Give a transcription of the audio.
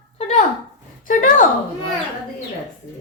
ছোট ছোট। দিয়ে রাখছে।